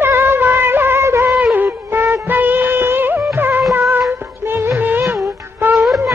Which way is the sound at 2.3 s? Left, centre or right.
Right.